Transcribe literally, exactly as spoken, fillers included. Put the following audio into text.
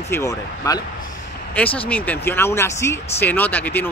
Cigore, ¿vale? Esa es mi intención. Aún así se nota que tiene un